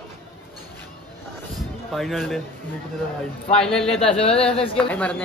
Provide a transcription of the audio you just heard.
Final day meet मेरा भाई। Final day था इसके मरने।